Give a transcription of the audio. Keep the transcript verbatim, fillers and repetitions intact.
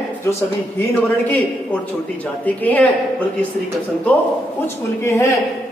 जो सभी हीन वर्ण की और छोटी जाति के हैं, बल्कि श्री कृष्ण तो उच्च कुल के हैं।